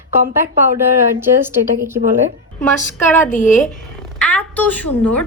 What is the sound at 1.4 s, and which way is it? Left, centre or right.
Speech, centre.